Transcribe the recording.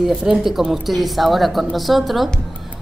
De frente como ustedes ahora con nosotros.